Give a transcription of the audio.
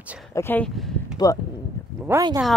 Okay? But right now.